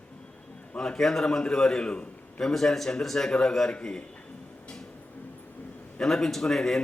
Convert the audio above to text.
మన కేంద్ర మంత్రి వర్యులు పెమ్మసాని చంద్రశేఖరరావు గారికి విన్నపించుకునేది.